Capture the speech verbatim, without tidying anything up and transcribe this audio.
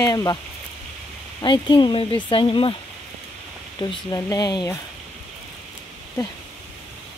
Ba. I think maybe sanyima doshla len ya.